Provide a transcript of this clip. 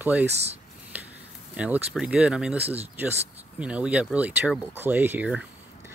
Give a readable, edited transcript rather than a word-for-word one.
Place, and it looks pretty good. I mean, this is just, you know, we got really terrible clay here.